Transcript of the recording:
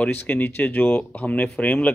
और इसके नीचे जो हमने फ्रेम।